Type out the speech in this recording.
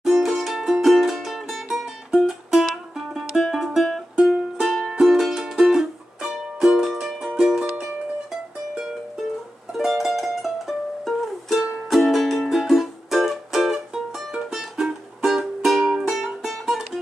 (no speech)